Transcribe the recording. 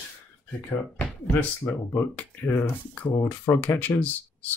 Pick up this little book here called Frogcatchers.